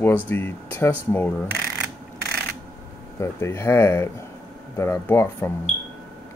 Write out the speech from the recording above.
Was the test motor that they had that I bought from.